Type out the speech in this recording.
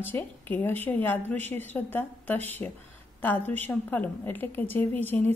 છે કે યસ્ય યાદૃશી શ્રદ્ધા તસ્ય તાદૃશમ ફલમ, એટલે કે જેવી જેની